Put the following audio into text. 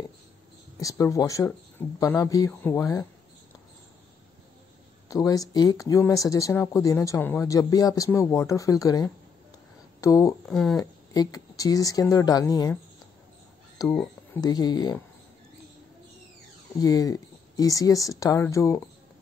इस पर वॉशर बना भी हुआ है। तो गाइस एक जो मैं सजेशन आपको देना चाहूँगा, जब भी आप इसमें वाटर फिल करें तो एक चीज़ इसके अंदर डालनी है। तो देखिए ये ECS star जो।